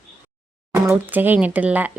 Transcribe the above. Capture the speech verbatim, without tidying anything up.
നമ്മൾ ഉച്ച കഴിഞ്ഞിട്ടുള്ള.